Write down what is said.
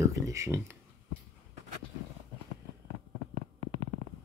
Air conditioning.